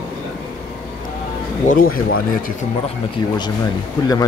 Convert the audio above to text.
وروحي وعنايتي ثم رحمتي وجمالي، كلما.